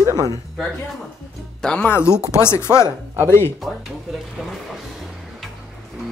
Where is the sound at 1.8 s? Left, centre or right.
Left.